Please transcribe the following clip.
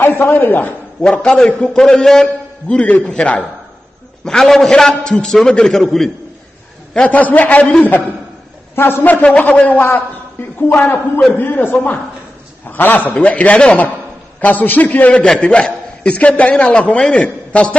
Maxay samaynayaan? Warqaday ku qorayaan, gurigay ku xidhaayaan. Maxaa loogu xidhaa? Tuug sooma geli karo kuleey. Taas waa caabudid hadde. Taas marka waxa weeyaan waa kuwaana ku waardiyeyna, soo maaha? Khalaas, hadde waa cibaadada. Marka kaasuu shirkiga iga gaartay, wax iska daa inaan la rumayne taas.